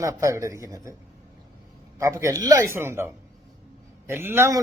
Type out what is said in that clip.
അപ്പ ഇവിടെ ഇരിക്കുന്നത്. പാപ്പക്ക് എല്ലാ ഐശ്വര്യം ഉണ്ടാവും, എല്ലാം.